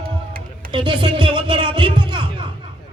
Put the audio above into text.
ಎದೆ ಸಂಖ್ಯೆ 1ರ ದೀಪಕ.